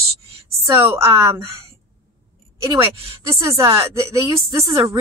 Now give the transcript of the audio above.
So, anyway, this is a